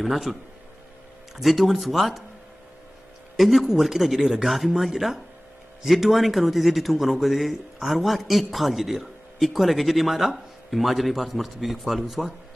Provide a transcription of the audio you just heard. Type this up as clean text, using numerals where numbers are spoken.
Deebinaa jechuudha. Z1 is what? Inni kun walqixa jedheera. Gaafii maal jedhaa? Z1 kan hojjete Z2 kan hojjete are what? Equal jedheera. Equal egaa jedhee maadhaa? Imaginary part must be equal with what?